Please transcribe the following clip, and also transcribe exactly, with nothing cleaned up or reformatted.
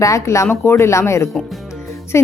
Crack இல்லாமல், கோடு இல்லாமல் இருக்கும். ஸோ.